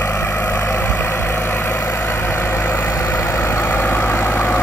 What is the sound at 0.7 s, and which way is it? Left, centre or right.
Vehicle, left.